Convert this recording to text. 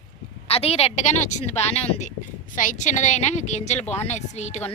అది రెడ్గానే వచ్చింది, బాగానే ఉంది. సైజ్ చిన్నదైనా గింజలు బాగున్నాయి, స్వీట్గా ఉన్నాయి.